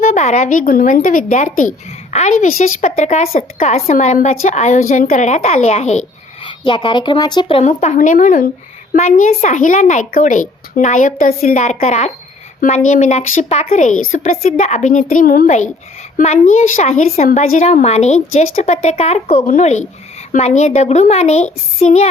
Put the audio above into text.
व 12वी गुणवंत विद्यार्थी आणि विशेष पत्रकार सत्कार समारंभाचे आयोजन करण्यात आले आहे. या कार्यक्रमाचे प्रमुख पाहुणे म्हणून माननीय साहिला नायकवडे, नायब तहसीलदार कराड, माननीय मीनाक्षी पाखरे, सुप्रसिद्ध अभिनेत्री मुंबई, माननीय शाहीर संभाजीराव माने, ज्येष्ठ पत्रकार कोगनोळी, माननीय दगडू माने, सिने.